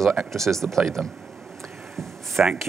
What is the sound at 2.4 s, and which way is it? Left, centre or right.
Speech, centre.